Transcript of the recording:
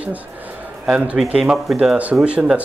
And we came up with a solution that